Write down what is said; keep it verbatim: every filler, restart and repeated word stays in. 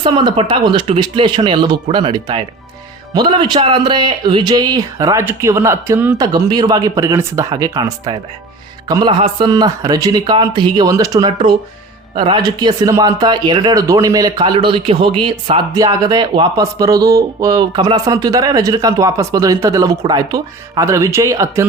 ಸಂಬಂಧಪಟ್ಟಾಗ ಒಂದಷ್ಟು ವಿಶ್ಲೇಷಣೆ ಎಲ್ಲವೂ ಕೂಡ ನಡೀತಾ ಇದೆ. ಮೊದಲ ವಿಚಾರ ಅಂದರೆ, ವಿಜಯ್ ರಾಜಕೀಯವನ್ನು ಅತ್ಯಂತ ಗಂಭೀರವಾಗಿ ಪರಿಗಣಿಸಿದ ಹಾಗೆ ಕಾಣಿಸ್ತಾ ಇದೆ. ಕಮಲ್ ಹಾಸನ್, ರಜನಿಕಾಂತ್ ಹೀಗೆ ಒಂದಷ್ಟು ನಟರು ರಾಜಕೀಯ ಸಿನಿಮಾ ಅಂತ ಎರಡೆರಡು ದೋಣಿ ಮೇಲೆ ಕಾಲಿಡೋದಕ್ಕೆ ಹೋಗಿ ಸಾಧ್ಯ ಆಗದೆ ವಾಪಸ್ ಬರೋದು. ಆ, ಕಮಲ್ ಹಾಸನ್ ಅಂತೂ ಇದ್ದಾರೆ, ರಜನಿಕಾಂತ್ ವಾಪಸ್ ಬಂದರು, ಇಂಥದ್ದೆಲ್ಲವೂ ಕೂಡ ಆಯಿತು. ಆದರೆ ವಿಜಯ್ ಅತ್ಯಂತ.